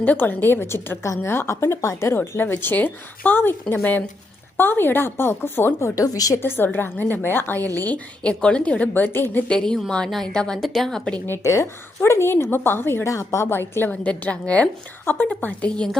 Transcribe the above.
அந்த குழந்தைய வச்சுட்டு இருக்காங்க. அப்படின்னு பார்த்து ரோட்டில் வச்சு பாவை நம்ம பாவையோட அப்பாவுக்கு ஃபோன் போட்டு விஷயத்த சொல்கிறாங்க. நம்ம அயலி, என் குழந்தையோட பர்த்டே என்ன தெரியுமா, நான் இதை வந்துட்டேன் அப்படின்னுட்டு உடனே நம்ம பாவையோட அப்பா பைக்கில் வந்துடுறாங்க. அப்படின்னு பார்த்து எங்கே